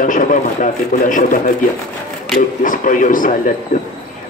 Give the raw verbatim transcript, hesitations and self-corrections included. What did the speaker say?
Siya, ma'am, hatakin mo lang siya bahagya. Like this for your salad.